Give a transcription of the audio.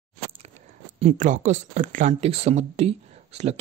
ग्लॉकस Atlantic समुद्री।